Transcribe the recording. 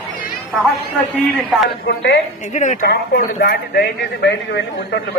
సహస్రశీలి తలుచుకుంటే కాంపౌండ్ దాటి దయచేసి బయటికి వెళ్ళి ముచ్చట్లు.